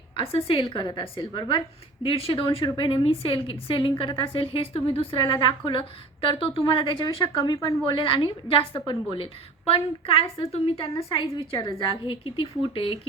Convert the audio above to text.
असं सेल करत असेल, बरोबर? 150-200 रुपयाने मी सेलिंग करत असेल, हेच तुम्ही दुसऱ्याला दाखवलं तर तो तुम्हाला त्याच्यापेक्षा कमी पण बोलेल आणि जास्त पण बोलेल. पण काय असतं, तुम्ही त्यांना साईज विचारत जा, हे किती फूट आहे.